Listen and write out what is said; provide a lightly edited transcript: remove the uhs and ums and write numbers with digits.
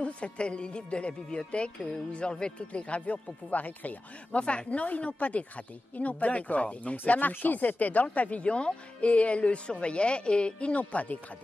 C'était les livres de la bibliothèque où ils enlevaient toutes les gravures pour pouvoir écrire. Mais enfin, non, ils n'ont pas dégradé. Ils n'ont pas dégradé. La marquise était dans le pavillon et elle le surveillait et ils n'ont pas dégradé.